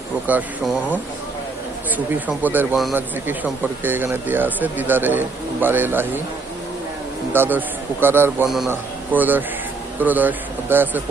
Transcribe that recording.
প্রকাশ সমূহ, সুফি সম্প্রদায়ের বর্ণনা, জিকির সম্পর্কে এখানে দেওয়া আছে, দিদারে বারে লাহি, দ্বাদশ ফুকারার বর্ণনা, ত্রয়োদশ অধ্যায় আছে।